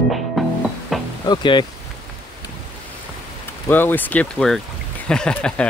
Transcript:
Okay. Well, we skipped work.